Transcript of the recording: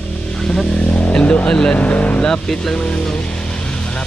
Andoon lang doon. Lapit lang ng ano.